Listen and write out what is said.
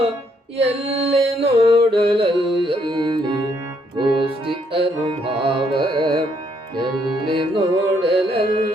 ಎಲ್ಲಿ ನೋಡಲಲ್ಲಿ ಗೋಷ್ಠಿ ಅನುಭಾವ, ಎಲ್ಲಿ ನೋಡಲಲ್ಲಿ.